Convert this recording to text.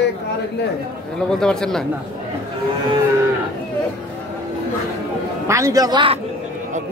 এগুলো বলতে পারছেন না। পানি।